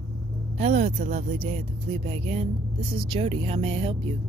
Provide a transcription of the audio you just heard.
Hello, it's a lovely day at the Fleabag Inn. This is Jody. How may I help you?